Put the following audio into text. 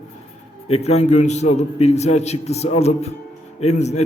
ekran görüntüsü alıp bilgisayar çıktısı alıp evinizin